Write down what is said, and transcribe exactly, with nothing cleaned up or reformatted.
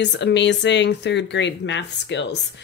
Amazing third grade math skills.